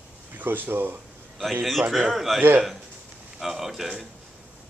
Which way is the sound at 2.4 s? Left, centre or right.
Right.